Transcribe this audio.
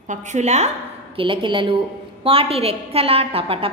పక్షుల కిలకిలలు, వాటి రెక్కల టపటప.